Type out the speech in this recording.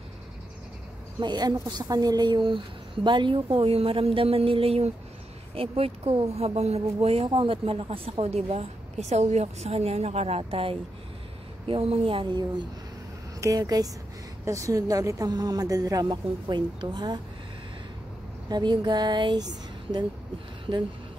Maiano ko sa kanila yung value ko, yung maramdaman nila yung effort ko habang nabubuhay ako, hanggat malakas ako, di ba? Kaysa uwi ako sa kanila nakaratay. Yung mangyari yun. Kaya guys, sa susunod na ulit ang mga madadrama kong kwento, ha? Love you guys. Don't